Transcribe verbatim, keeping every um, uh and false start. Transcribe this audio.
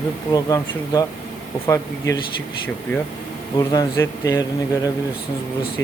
Program şurada ufak bir giriş çıkış yapıyor. Buradan Z değerini görebilirsiniz. Burası.